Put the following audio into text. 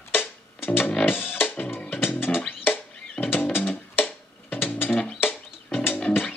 (no speech)